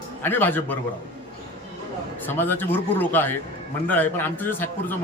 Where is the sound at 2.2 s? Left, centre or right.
Centre.